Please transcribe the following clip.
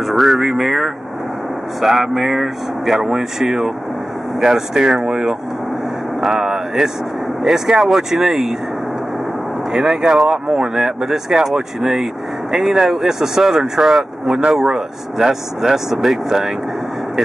There's a rear view mirror, side mirrors, got a windshield, got a steering wheel. It's got what you need. It ain't got a lot more than that, but it's got what you need. And you know, it's a Southern truck with no rust. That's the big thing.